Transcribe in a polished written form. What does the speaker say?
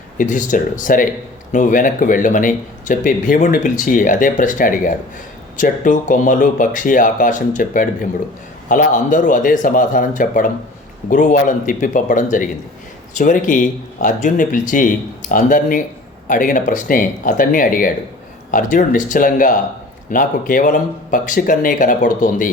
యుధిష్ఠిరుడు సరే, నువ్వు వెనక్కు వెళ్ళమని చెప్పి భీముడిని పిలిచి అదే ప్రశ్న అడిగాడు. చెట్టు, కొమ్మలు, పక్షి, ఆకాశం చెప్పాడు భీముడు. అలా అందరూ అదే సమాధానం చెప్పడం, గురువు వాళ్ళని తిప్పి పంపడం జరిగింది. చివరికి అర్జున్ని పిలిచి అందరినీ అడిగిన ప్రశ్నే అతన్ని అడిగాడు. అర్జునుడు నిశ్చలంగా, నాకు కేవలం పక్షి కన్నే కనపడుతోంది.